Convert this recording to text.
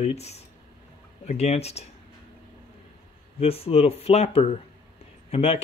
Against this little flapper, and that